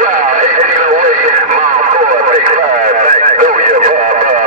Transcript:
Wow, 1808, mile 4, 6 5, Magnolia, blah, blah.